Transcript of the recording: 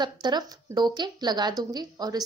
सब तरफ डो के लगा दूंगी और इस।